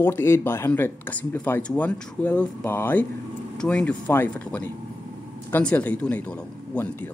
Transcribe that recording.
48 by 100 ka simplify chuan 12 by 25 a tluk ani. Cancel thei tu nei to lo 1 ti lo.